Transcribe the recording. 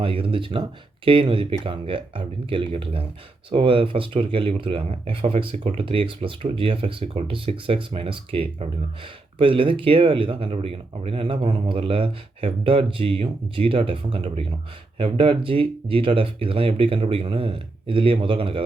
இருந்துச்சுன்னா கேயின் மதிப்பை காண்க அப்படின்னு கேள்வி கேட்டிருக்காங்க. ஸோ ஃபஸ்ட்டு ஒரு கேள்வி கொடுத்துருக்காங்க. F of x equal to 3x plus 2, g of x equal to 6x minus k அப்படின்னு. இப்போ இதுலேருந்து கே வேல்யூ தான் கண்டுபிடிக்கணும். அப்படின்னா என்ன பண்ணணும்? முதல்ல எஃப் டாட் ஜியும் ஜி டாட் எஃப்பும் கண்டுபிடிக்கணும். F dot g, g dot f இதெல்லாம் எப்படி கண்டுபிடிக்கணும்னு இதுலேயே மொதல் கணக்கு.